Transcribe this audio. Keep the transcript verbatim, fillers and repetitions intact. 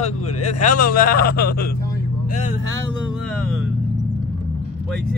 With it. It's hella loud. I'm telling you, bro. It's hella loud. Wait, you see